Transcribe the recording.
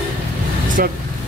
Stop.